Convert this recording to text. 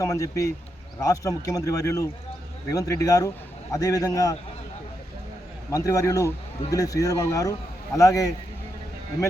అని చెప్పి రాష్ట్ర ముఖ్యమంత్రి వర్యులు రేవంత్ రెడ్డి గారు, అదేవిధంగా మంత్రివర్యులు దుద్దిళ్ళ శ్రీధర్బాబు గారు, అలాగే ఎమ్మెల్యే.